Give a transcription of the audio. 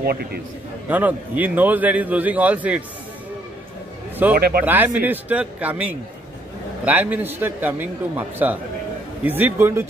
What it is? No, he knows that he's losing all seats. So What about Prime Minister coming to Mapsa, is it going to